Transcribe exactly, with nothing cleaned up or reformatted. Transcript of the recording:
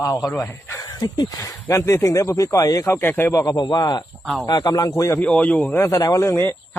เอาเขาด้วย งั้นสิสิ่งที่พี่ก้อยเขาแกเคยบอกกับผมว่า เอา อ่ากำลังคุยกับพี่โออยู่งั้นแสดงว่าเรื่องนี้